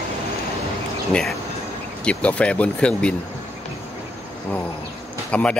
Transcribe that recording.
เนี่ย จิบกาแฟบนเครื่องบิน อ๋อธรรมดา